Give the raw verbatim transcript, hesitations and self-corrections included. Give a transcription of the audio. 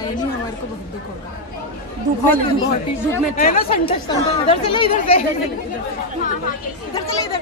नहीं, हमारे को बहुत दुख हो रहा है। धूप में, बहुत ही धूप में है ना। संटच संटच, इधर से ले, इधर से, इधर से ले, इधर से ले, इधर।